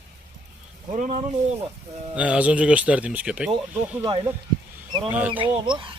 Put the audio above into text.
Koronanın oğlu. He, az önce gösterdiğimiz köpek. 9 aylık. Koronanın oğlu.